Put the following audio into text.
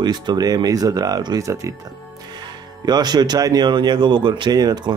U isto vrijeme i za Dražu i za Tita. Još je očajnije ono njegovo ogorčenje nad.